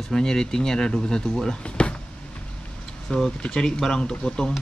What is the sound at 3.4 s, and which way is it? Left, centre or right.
Speech, centre.